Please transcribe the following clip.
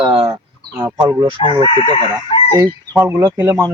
ফলগুলো সংরক্ষিত করা। এই ফলগুলো খেলে মানুষ।